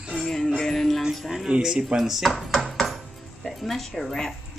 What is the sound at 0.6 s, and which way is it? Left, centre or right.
Music, centre.